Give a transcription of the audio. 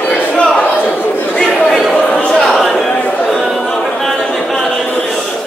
Відповідь прозвучала.